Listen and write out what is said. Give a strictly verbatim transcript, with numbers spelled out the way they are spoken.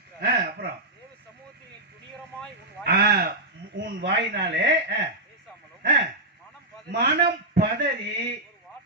ஆ, அப்புறம் தேவ சமூகத்தில் நீ துணிகரமாய் உன் ஆ, உன் வாயினாலே ஆ, பேசாமலும் ஆ, மனம் பதறி மனம் பதறி ஒரு.